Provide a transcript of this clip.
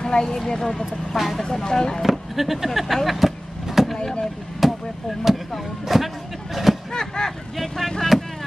ខ្លីឯវារត់ទៅក្បែរទៅទៅ ខ្លីដែលមកវាពុំមិត្តកូន និយាយខ្លាំងខ្លាំងដែរ។